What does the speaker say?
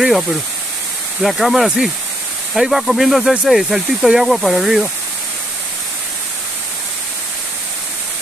Arriba, pero la cámara sí. Ahí va comiéndose ese saltito de agua para arriba.